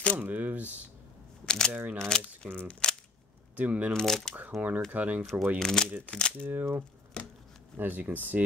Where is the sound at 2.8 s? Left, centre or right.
Centre.